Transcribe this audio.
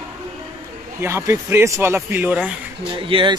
यहाँ पे फ्रेश वाला फील हो रहा है। ये है।